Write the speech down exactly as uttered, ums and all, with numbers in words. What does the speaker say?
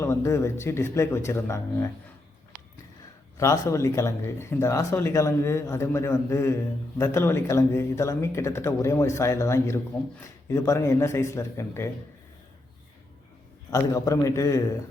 வந்து வச்சு டிஸ்பிளேக்கு வச்சுருந்தாங்கங்க. ராசவள்ளி கிழங்கு, இந்த ராசவள்ளி கிழங்கு அதே மாதிரி வந்து வெத்தலைவள்ளி கிழங்கு இதெல்லாமே கிட்டத்தட்ட ஒரே மாதிரி சாயலில் தான் இருக்கும். இது பாருங்கள் என்ன சைஸில் இருக்குன்ட்டு. அதுக்கப்புறமேட்டு.